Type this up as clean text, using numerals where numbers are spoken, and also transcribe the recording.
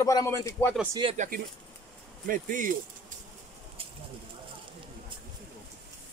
Paramos 24/7 aquí metido.